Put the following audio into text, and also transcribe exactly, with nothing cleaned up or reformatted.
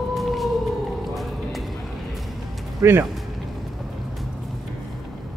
Three nil.